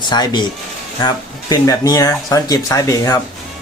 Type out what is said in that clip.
สายเบรกนะครับ เป็นแบบนี้นะช้อนเก็บสายเบรกนะครับ